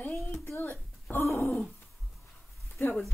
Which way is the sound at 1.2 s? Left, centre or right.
Left.